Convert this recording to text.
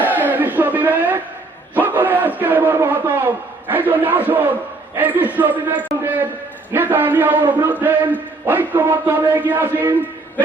বিশ্ব বিবেক সকলে আজকের মর্মাহত। এই জন্য আসুন, এই বিশ্ব বিবেক নেতানিয়াহুর বিরুদ্ধে ঐক্যবদ্ধভাবে এগিয়ে আসেন।